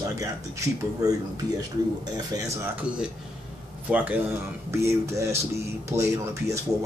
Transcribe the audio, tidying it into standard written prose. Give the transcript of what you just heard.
I got the cheaper version of PS3 as fast as I could, before I could be able to actually play it on the PS4.